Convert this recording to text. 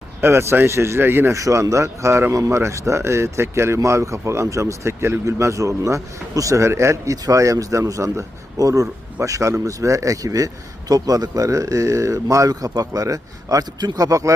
Evet sayın seyirciler, yine şu anda Kahramanmaraş'ta Tekkeli Mavi Kapak amcamız Tekkeli Gülmezoğlu'na bu sefer el itfaiyemizden uzandı. Onur Başkanımız ve ekibi topladıkları mavi kapakları artık tüm kapaklar.